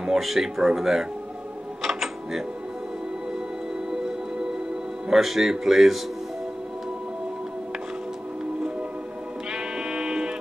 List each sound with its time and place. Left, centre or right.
0.0 s speech: centre
1.8 s a sound: centre
5.1 s speech: centre
9.5 s music: centre